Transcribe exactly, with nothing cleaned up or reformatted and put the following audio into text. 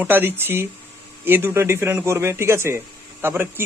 মোটা দিচ্ছি, এ দুটো ডিফারেন্ট করবে, ঠিক আছে? তারপরে কি?